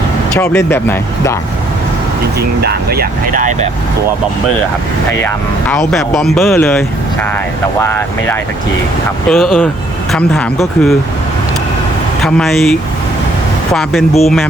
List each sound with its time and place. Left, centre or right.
0.3 s speech: centre
2.6 s speech: right
5.2 s speech: centre
12.2 s speech: centre